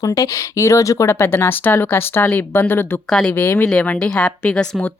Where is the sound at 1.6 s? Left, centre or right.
Left.